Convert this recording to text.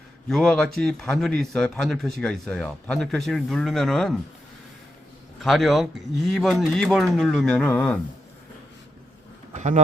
요와 같이 바늘이 있어요. 바늘 표시가 있어요. 바늘 표시를 누르면은 가령 2번을 누르면은 하나.